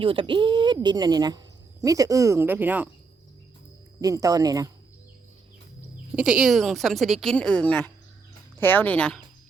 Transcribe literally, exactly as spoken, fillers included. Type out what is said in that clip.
อยู่แต่อีดดินอันนี้นะ มีแต่อึ่งเด้อพี่น้อง ดินตอนนี่นะ มีแต่อึ่งซัมสไดิกินอึ่งนะ แถวนี่นะ